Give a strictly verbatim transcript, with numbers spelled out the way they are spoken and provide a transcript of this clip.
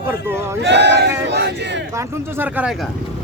करतो. हे सरकार काय कार्टूनचं सरकार आहे का?